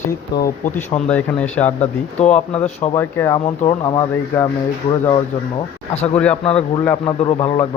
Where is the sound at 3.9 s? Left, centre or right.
Centre.